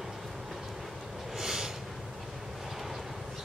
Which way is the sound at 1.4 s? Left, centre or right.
Centre.